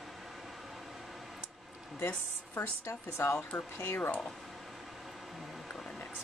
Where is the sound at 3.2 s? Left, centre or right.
Left.